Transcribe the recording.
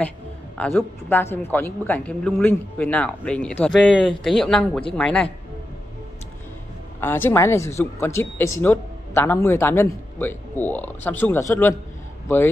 Này, giúp chúng ta thêm có những bức ảnh thêm lung linh, huyền ảo, đầy nghệ thuật. Về cái hiệu năng của chiếc máy này, chiếc máy này sử dụng con chip Exynos 850 8 nhân bởi của Samsung sản xuất luôn, với.